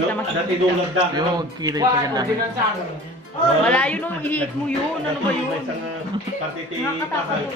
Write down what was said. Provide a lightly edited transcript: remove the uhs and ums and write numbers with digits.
Yung kita yung kagandahan. Malayo nung iniit mo yun. Ano ba yun? Nakakatakot.